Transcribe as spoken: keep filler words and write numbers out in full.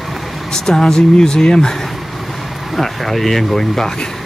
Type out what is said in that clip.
Stasi Museum. I, I ain't going back.